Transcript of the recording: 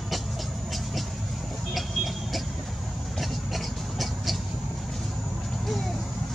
(no speech)